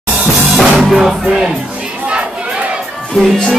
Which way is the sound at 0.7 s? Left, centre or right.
Centre.